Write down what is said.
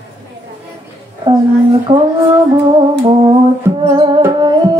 القلب.